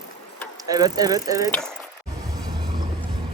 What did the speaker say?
Evet.